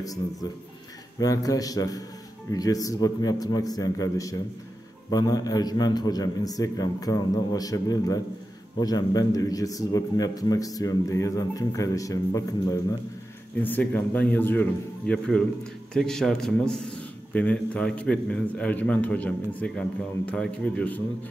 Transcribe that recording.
Olacaksınızdır. Ve arkadaşlar, ücretsiz bakım yaptırmak isteyen kardeşlerim bana Ercüment Hocam Instagram kanalından ulaşabilirler. Hocam ben de ücretsiz bakım yaptırmak istiyorum diye yazan tüm kardeşlerim bakımlarını Instagram'dan yazıyorum, yapıyorum. Tek şartımız beni takip etmeniz. Ercüment Hocam Instagram kanalını takip ediyorsunuz.